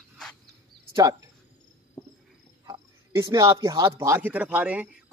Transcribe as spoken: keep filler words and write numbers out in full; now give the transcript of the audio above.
Start. हाँ, इसमें आपके हाथ बाहर की तरफ आ रहे हैं।